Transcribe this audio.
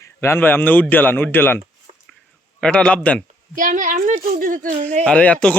Run ভাই, আপনি উড্ডালান উড্ডালান, একটা লাভ দেন। আমি তো উঠে যেতে। আরে এত।